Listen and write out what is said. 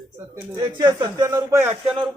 197 रुपये, 98 रुपये.